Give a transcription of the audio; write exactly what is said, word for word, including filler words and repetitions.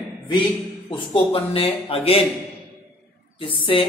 Week, उसको अपन ने again जिससे।